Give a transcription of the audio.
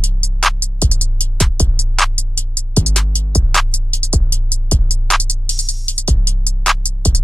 (no speech)